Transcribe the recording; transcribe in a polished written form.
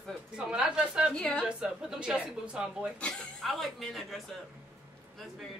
So when I dress up, you dress up. Put them Chelsea boots on, boy. I like men that dress up. That's very.